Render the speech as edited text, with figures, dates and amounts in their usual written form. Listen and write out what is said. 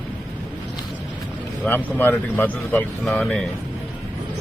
రామ్ కుమార్ రెడ్డికి మద్దతు పలుకుతున్నామని.